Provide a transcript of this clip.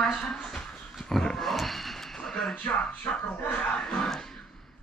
Questions? Okay. I got a job, chuckle.